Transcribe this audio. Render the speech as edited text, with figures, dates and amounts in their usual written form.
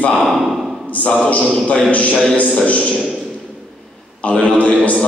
Wam za to, że tutaj dzisiaj jesteście. Ale na tej ostatniej